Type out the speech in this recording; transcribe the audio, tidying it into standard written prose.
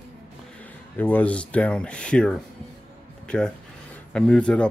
It was down here. Okay, I moved it up.